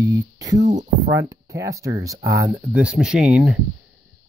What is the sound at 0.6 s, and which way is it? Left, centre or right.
Speech, right.